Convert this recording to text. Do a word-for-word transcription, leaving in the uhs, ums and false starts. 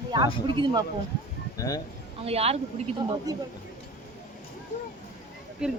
யாருக்கு பிடிக்குதுன்னு பார்ப்போம். அங்க யாருக்கு பிடிக்குதுன்னு பார்ப்போம்.